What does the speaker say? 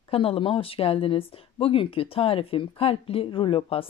Kanalıma hoş geldiniz. Bugünkü tarifim kalpli rulo pasta.